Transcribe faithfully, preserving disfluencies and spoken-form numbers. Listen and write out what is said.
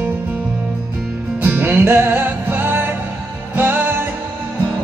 That I fight, fight.